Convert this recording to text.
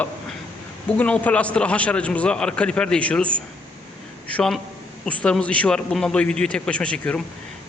Bugün Opel Astra H aracımıza arka kaliper değişiyoruz. Şu an ustalarımız işi var. Bundan dolayı videoyu tek başıma çekiyorum.